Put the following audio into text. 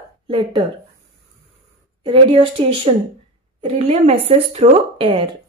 letter. Radio station, relay message through air.